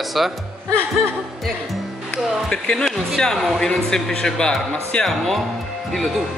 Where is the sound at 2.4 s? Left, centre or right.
Centre.